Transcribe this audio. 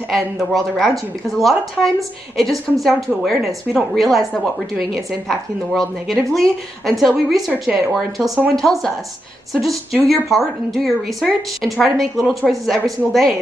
and the world around you, because a lot of times it just comes down to awareness. We don't realize that what we're doing is impacting the world negatively until we research it or until someone tells us. So just do your part and do your research and try to make little choices every single day.